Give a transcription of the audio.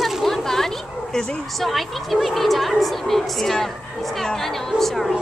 Have one body. Is he? So I think he might be a Doxie mix too. He's got, I know, I'm sorry.